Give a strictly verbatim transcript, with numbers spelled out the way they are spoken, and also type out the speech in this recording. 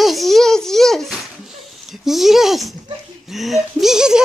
Yes, yes, yes. Yes. Yes.